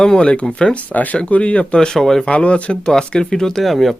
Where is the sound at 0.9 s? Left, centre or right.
Left.